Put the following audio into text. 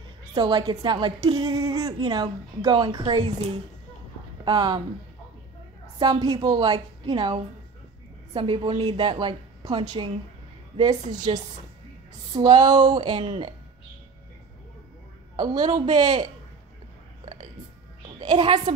So like it's not like, you know, going crazy. Some people like, you know, some people need that like punching. This is just slow and a little bit, it has some